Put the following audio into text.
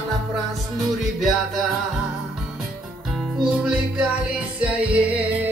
Понапрасну ребята увлекались.